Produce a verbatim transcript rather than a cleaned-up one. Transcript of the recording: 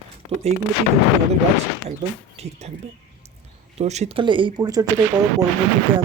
তো এইগুলোতেই কিন্তু তোমাদের গাছ একদম ঠিক থাকবে। তো শীতকালে এই পরিচর্যাটাই করো। পরবর্তীতে।